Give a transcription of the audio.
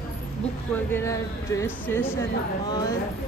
Book वगैरह, dresses and all.